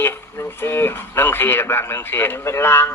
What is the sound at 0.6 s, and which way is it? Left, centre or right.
A man's voice, left.